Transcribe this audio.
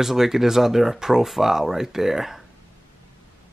There's a link in his other profile right there.